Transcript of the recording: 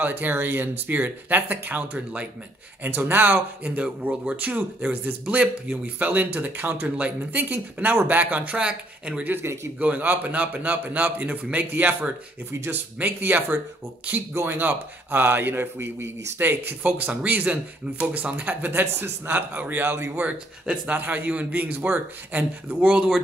Egalitarian spirit. That's the counter-enlightenment. And so now in the World War II, there was this blip, we fell into the counter-enlightenment thinking, but now we're back on track and we're just going to keep going up and up and up and up. And if we make the effort, if we just make the effort, we'll keep going up. If we stay focused on reason and we focus on that, but that's just not how reality works. That's not how human beings work. And the World War